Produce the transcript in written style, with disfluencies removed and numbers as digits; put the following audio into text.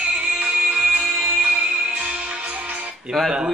Ini Lagu.